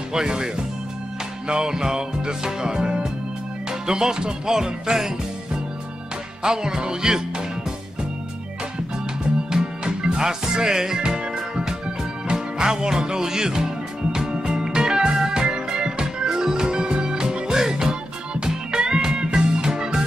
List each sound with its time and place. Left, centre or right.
0.1 s music: centre
1.5 s music: centre
6.4 s music: centre
9.5 s music: centre